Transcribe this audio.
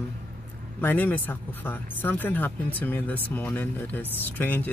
My name is Akofa. Something happened to me this morning. It is strange.